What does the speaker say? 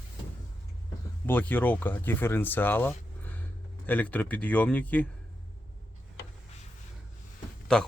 Блокировка дифференциала, електропідйомники.